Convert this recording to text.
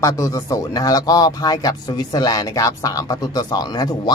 ประตูต่อ0นะฮะแล้วก็พ่ายกับสวิตเซอร์แลนด์นะครับ3ประตูต่อ2นะฮะถือว่